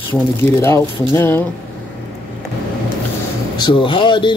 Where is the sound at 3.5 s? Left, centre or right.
Centre.